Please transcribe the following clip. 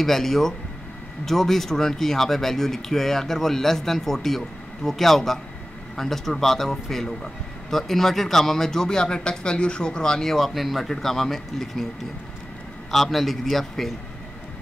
Value जो भी student की यहाँ पे वैल्यू लिखी हुई है, अगर वो लेस देन 40 हो तो वो क्या होगा, अंडरस्टूड बात है, वो फेल होगा। तो इन्वर्टेड कामा में जो भी आपने text value show करवानी है वो आपने इन्वर्टेड कामा में लिखनी होती है। आपने लिख दिया फेल।